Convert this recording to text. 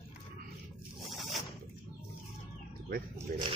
Weh, beda.